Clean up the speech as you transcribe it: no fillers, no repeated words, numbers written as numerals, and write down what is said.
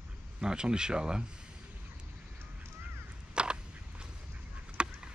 No, it's only shallow.